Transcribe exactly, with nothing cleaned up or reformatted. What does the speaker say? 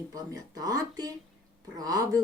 Пам'ятати правила.